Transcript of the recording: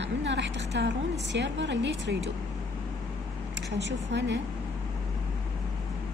منها راح تختارون ال server اللي تريدوه. خلينا نشوف هنا.